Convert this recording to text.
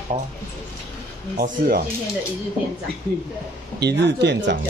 哦，哦是啊。今天的一日店长。一日店长。